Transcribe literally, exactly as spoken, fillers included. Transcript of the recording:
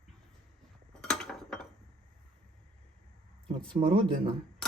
От смородина.